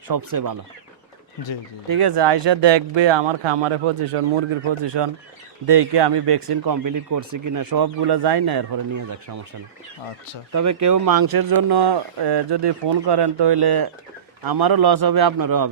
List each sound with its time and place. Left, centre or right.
0.1 s speech: right
1.9 s speech: right
6.5 s speech: right
10.5 s speech: right